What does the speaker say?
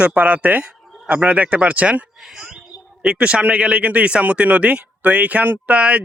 পাড়াতে আপনারা দেখতে পাচ্ছেন, একটু সামনে গেলেই কিন্তু ইছামতি নদী। তো এইখানটায়।